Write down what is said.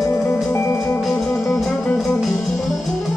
(no speech)